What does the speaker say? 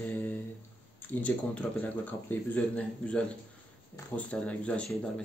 İnce kontraplakla kaplayıp üzerine güzel posterler, güzel şeyler.